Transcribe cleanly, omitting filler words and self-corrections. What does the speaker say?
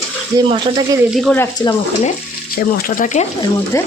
যে মশলাটাকে রেডি করে রাখছিলাম ওখানে, সেই মশলাটাকে এর মধ্যে।